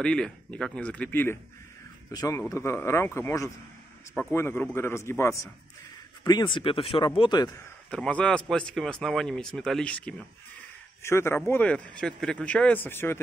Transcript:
Никак не закрепили. То есть вот эта рамка может спокойно, грубо говоря, разгибаться. В принципе, это все работает. Тормоза с пластиковыми основаниями, с металлическими. Все это работает, все это переключается, все это.